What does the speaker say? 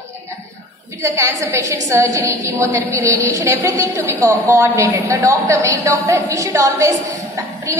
If it is a cancer patient, surgery, chemotherapy, radiation, everything to be coordinated. The doctor, main doctor, we should always.